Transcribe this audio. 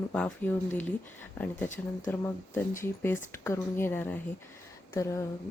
वाफ येऊन दिली आणि त्याच्यानंतर मग त्यांची पेस्ट करून घेणार आहे. तर.